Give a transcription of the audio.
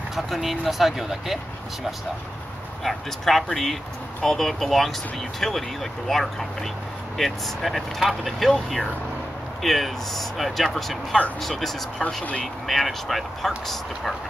確認の作業だけしました。 This property, although it belongs to the utility, like the water company, it's at the top of the hill here is Jefferson Park. So this is partially managed by the Parks Department.